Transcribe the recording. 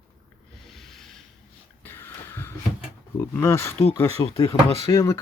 Одна штука, що в тих машинках.